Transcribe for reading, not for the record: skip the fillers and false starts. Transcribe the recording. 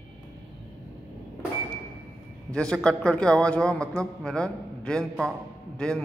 जैसे कट करके आवाज़ हुआ मतलब मेरा ड्रेन।